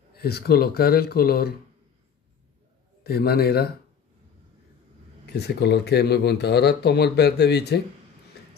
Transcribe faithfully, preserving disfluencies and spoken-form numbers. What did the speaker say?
Es colocar el color de manera que ese color quede muy bonito. Ahora tomo el verde biche.